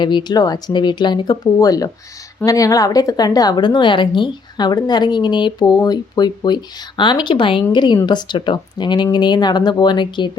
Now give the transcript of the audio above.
വീട്ടിലോ അച്ഛന്റെ വീട്ടിലോ അങ്ങനെയൊക്കെ പോവുമല്ലോ. അങ്ങനെ ഞങ്ങൾ അവിടെയൊക്കെ കണ്ട് അവിടുന്ന് ഇറങ്ങി ഇങ്ങനെ പോയി പോയി പോയി. ആമിക്ക് ഭയങ്കര ഇൻട്രസ്റ്റ് കേട്ടോ, അങ്ങനെ ഇങ്ങനെ നടന്നു പോകാനൊക്കെ ആയിട്ട്.